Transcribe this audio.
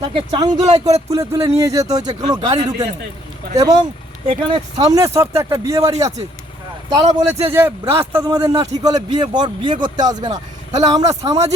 তাকে চাংদুলাই করে তুলে তুলে নিয়ে যেতে হয়েছে, কোনো গাড়ি ঢুকে নেই। এবং এখানে সামনের সপ্তাহে একটা বিয়ে বাড়ি আছে, তারা বলেছে যে রাস্তা তোমাদের না ঠিক হলে বিয়ে করতে আসবে না। তাহলে আমরা সামাজিক।